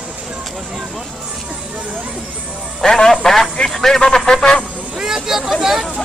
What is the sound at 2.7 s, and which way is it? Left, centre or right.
A man's voice, centre.